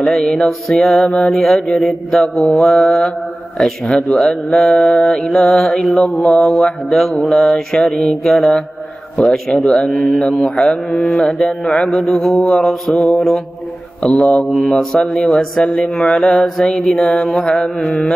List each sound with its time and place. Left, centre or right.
0.2 s mantra: centre
0.7 s a man's voice: centre
1.2 s mantra: centre
5.9 s mantra: left
9.1 s a man's voice: centre
9.8 s mantra: centre
10.2 s mantra: centre
14.6 s mantra: centre